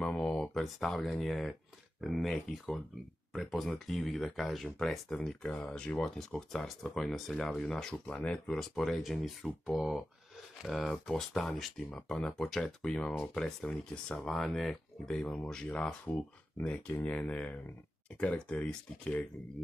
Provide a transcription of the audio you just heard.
Imamo predstavljanje nekih od prepoznatljivih, da kažem, predstavnika životinjskog carstva koji naseljavaju našu planetu, raspoređeni su po staništima. Pa na početku imamo predstavnike savane, gde imamo žirafu, neke njene karakteristike.